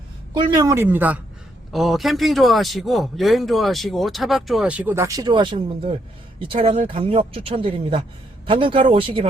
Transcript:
꿀매물입니다. 캠핑 좋아하시고 여행 좋아하시고 차박 좋아하시고 낚시 좋아하시는 분들 이 차량을 강력 추천드립니다. 당근카로 오시기 바랍니다.